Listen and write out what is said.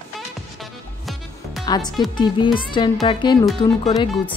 আজকে টিভি স্ট্যান্ডটাকে নতুন করে গুছিয়ে।